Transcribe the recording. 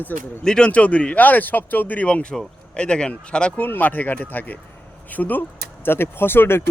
লিটন চৌধুরী। আরে সব চৌধুরী বংশ। এই দেখেন সারাক্ষণ মাঠে ঘাটে থাকে, শুধু যাতে ফসলটা একটু।